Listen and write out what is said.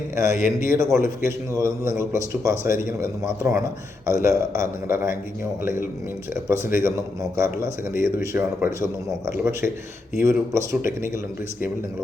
NDAയുടെ qualification എന്ന് പറയുന്നത് നിങ്ങൾ +2 പാസ്സായിരിക്കണം എന്ന് മാത്രമാണ്. അതിൽ നിങ്ങളുടെ റാങ്കിങ്ങോ അല്ലെങ്കിൽ മീൻസ് പെർസെൻറ്റേജ് ഒന്നും നോക്കാറില്ല. സെക്കൻഡ്, ഏത് വിഷയമാണ് പഠിച്ചതൊന്നും നോക്കാറില്ല. പക്ഷേ ഈ ഒരു +2 ടെക്നിക്കൽ എൻട്രി സ്കീമിൽ നിങ്ങൾ